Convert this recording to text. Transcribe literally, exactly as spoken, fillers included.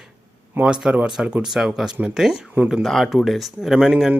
మోస్తరు వర్షాలు కురిసే అవకాశం అయితే ఉంటుంది ఆ two days. Remaining.